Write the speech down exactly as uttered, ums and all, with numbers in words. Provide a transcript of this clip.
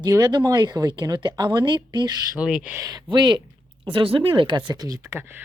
Діло, я думала їх викинути, а вони пішли. Ви зрозуміли, яка це квітка?